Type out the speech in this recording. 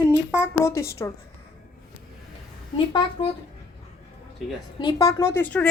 Nipa cloth store, Nipa cloth, ঠিক আছে, Nipa cloth store.